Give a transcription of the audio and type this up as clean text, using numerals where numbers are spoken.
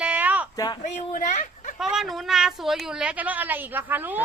แล้ว จะ ไปอยู่นะ เพราะว่าหนูนาสวยอยู่แล้วจะลดอะไรอีกล่ะคะลูก